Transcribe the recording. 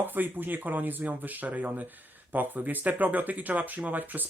I później kolonizują wyższe rejony pochwy. Więc te probiotyki trzeba przyjmować przez